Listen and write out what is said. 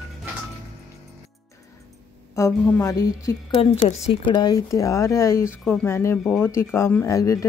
अब हमारी चिकन चरसी कढ़ाई तैयार है। इसको मैंने बहुत ही कम।